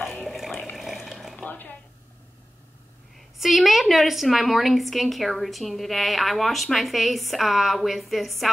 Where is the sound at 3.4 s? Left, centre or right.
Centre.